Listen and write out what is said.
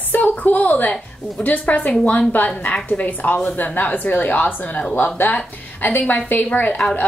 So cool that just pressing one button activates all of them. That was really awesome and I love that. I think my favorite out